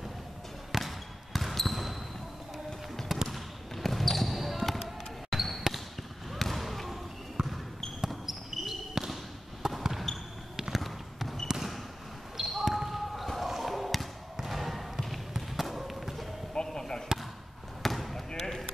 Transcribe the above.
Mocno, Kasiu. Tak jest.